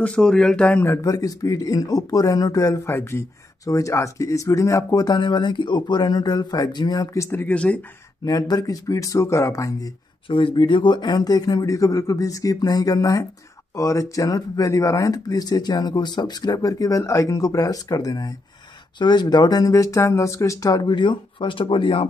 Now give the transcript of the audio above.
Show real time network speed in Oppo Reno 12 5G। So guys, आज की इस video में आपको बताने वाले हैं कि Oppo Reno 12 5G में आप किस तरीके से network speed show करा पाएंगे। सो इस वीडियो को एंड देखना, वीडियो को बिल्कुल भी स्किप नहीं करना है। और चैनल पर पहली बार आए हैं तो प्लीज़ से चैनल को सब्सक्राइब करके बेल आइकन को प्रेस कर देना है। So guys, without any waste time let's go start video. First of all यहाँ